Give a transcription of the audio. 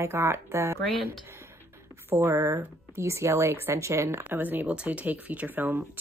I got the grant for UCLA Extension. I wasn't able to take feature film.